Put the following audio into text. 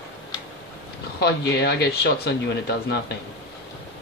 Oh yeah, I get shots on you and it does nothing.